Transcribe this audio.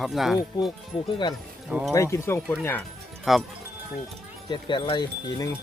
ครับหญ้า ปลูกคือกันปลูกไว้กินช่วงฝนหญ้า ครับ ปลูก7-8 ไร่ปีหนึ่ง